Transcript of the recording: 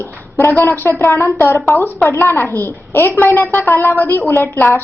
मृग नक्षत्रानंतर पाऊस पडला नाही. एक महिन्याचा कालावधी उलटला.